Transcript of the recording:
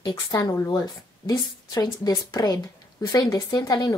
External walls. This trench, the spread. We find the center line.